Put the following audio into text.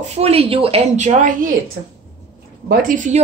Hopefully you enjoy it. But if you